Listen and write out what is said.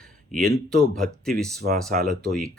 ఎంతో భక్తి విశ్వాసాలతో.